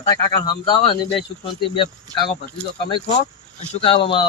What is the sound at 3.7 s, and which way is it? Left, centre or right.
Speech, left.